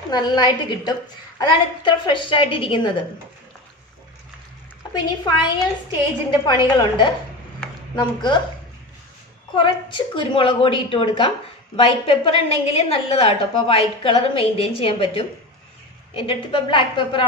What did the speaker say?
നന്നായിട്ട് കിട്ടും. അതാണ് ഇത്ര ഫ്രഷ് ആയിട്ടിരിക്കുന്നത്. അപ്പം ഇനി ഫൈനൽ സ്റ്റേജിന്റെ പണികളുണ്ട്. നമുക്ക് കുറച്ച് കുരുമുളക് പൊടി ഇട്ട് കൊടുക്കാം. വൈറ്റ് പെപ്പർ ഉണ്ടെങ്കിൽ നല്ലതാട്ടോ. അപ്പോൾ white colour maintain ചെയ്യാൻ പറ്റും. എന്റെ അടുത്ത് ഇപ്പോൾ ബ്ലാക്ക് പെപ്പർ.